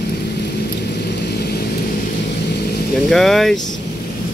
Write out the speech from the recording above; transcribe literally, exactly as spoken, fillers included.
Yan guys.